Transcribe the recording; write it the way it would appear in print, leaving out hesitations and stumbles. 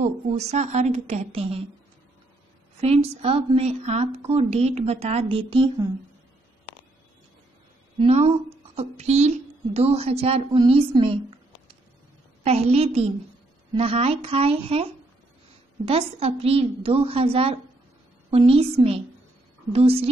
उषा अर्घ कहते हैं। फ्रेंड्स, अब मैं आपको डेट बता देती हूँ। 9 अप्रैल 2019 में पहले दिन नहाए खाए है। 10 अप्रैल 2019 में दूसरे।